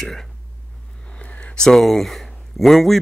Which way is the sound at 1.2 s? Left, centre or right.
Left.